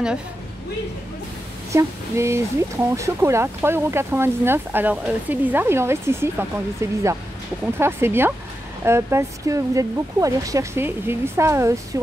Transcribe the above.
Tiens, les huîtres en chocolat, 3,99 €. Alors, c'est bizarre, il en reste ici. Enfin, quand je dis c'est bizarre, au contraire, c'est bien. Parce que vous êtes beaucoup à les rechercher. J'ai vu ça sur